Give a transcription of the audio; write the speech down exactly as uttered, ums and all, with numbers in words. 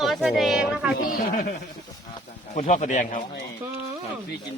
แสดงนะคะพี่ คนชอบแสดงครับ อืม พี่กิน